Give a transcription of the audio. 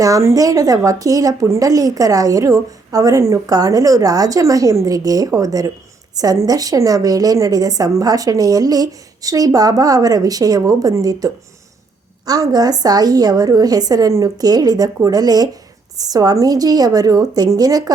ನಾಂದೇಡದ ವಕೀಲ ಪುಂಡಲೀಕರಾಯರು ಅವರನ್ನು ಕಾಣಲು ರಾಜಮಹೇಂದ್ರಿಗೆ ಹೋದರು. ಸಂದರ್ಶನ ವೇಳೆ ನಡೆದ ಸಂಭಾಷಣೆಯಲ್ಲಿ ಶ್ರೀ ಬಾಬಾ ಅವರ ವಿಷಯವೂ ಬಂದಿತು. ಆಗ ಸಾಯಿಯವರು ಹೆಸರನ್ನು ಕೇಳಿದ ಕೂಡಲೇ ಸ್ವಾಮೀಜಿಯವರು ತೆಂಗಿನಕಾಯಿ.